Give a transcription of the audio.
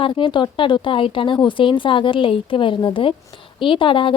പാർക്കിന് തൊട്ടടുത്തായിട്ടാണ് ഹുസൈൻ സാഗർ ലേക്ക് വരുന്നത്. ഈ തടാക.